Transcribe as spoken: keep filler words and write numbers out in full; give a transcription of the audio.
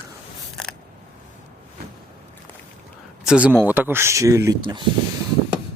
Це зимово, також ще й літнє.